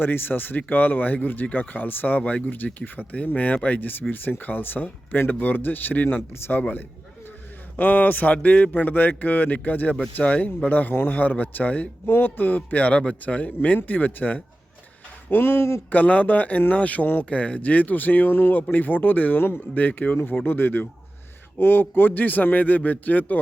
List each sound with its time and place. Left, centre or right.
0.0 s speech: left
3.8 s speech: left
8.7 s speech: left
10.7 s speech: left
15.3 s speech: left
15.9 s speech: left
19.7 s speech: left